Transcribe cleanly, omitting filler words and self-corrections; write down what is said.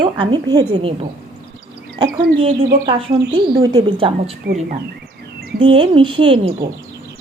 আমি ভেজে নেব। এখন দিয়ে দিব কাসন্তি 2 টেবিল চামচ পরিমাণ, দিয়ে মিশিয়ে নিব।